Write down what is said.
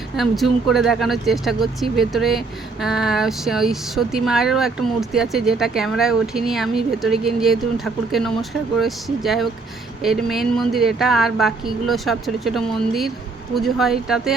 Zoom করে দেখানোর চেষ্টা করছি। ভেতরে ওই সতী মায়েরও একটা মূর্তি আছে, যেটা ক্যামেরায় ওঠেনি। আমি ভেতরে গিয়ে যেহেতু ঠাকুরকে নমস্কার করে এসেছি। যাই হোক, এর মেন মন্দির এটা, আর বাকিগুলো সব ছোটো ছোটো মন্দির। পুজো হয় এটাতে।